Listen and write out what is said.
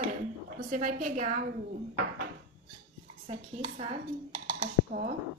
Você vai pegar isso aqui, sabe? Cachepó.